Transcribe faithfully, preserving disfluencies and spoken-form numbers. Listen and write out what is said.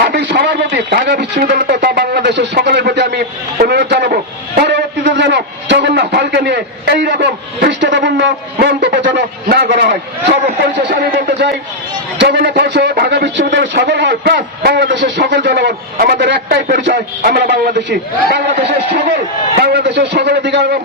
আমি সবার প্রতি, ঢাকা বিশ্ববিদ্যালয় তথা বাংলাদেশের সকলের প্রতি আমি অনুরোধ জানাবো, পরবর্তীতে যেন জগন্নাথ হলকে নিয়ে এইরকম ধৃষ্টতাপূর্ণ মন্তব্য যেন না করা হয়। সর্বপরিশেষে আমি বলতে চাই, জগন্নাথ হল সহ ঢাকা বিশ্ববিদ্যালয়ের সকল হল প্লাস বাংলাদেশের সকল জনগণ, আমাদের একটাই পরিচয়, আমরা বাংলাদেশি। বাংলাদেশের সকল বাংলাদেশের সকল অধিকার এবং।